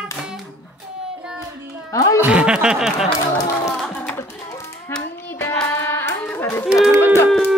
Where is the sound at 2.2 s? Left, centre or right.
Centre.